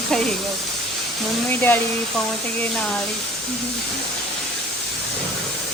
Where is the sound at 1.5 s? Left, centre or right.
Centre.